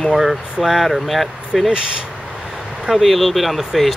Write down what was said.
More flat or matte finish. Probably a little bit on the face.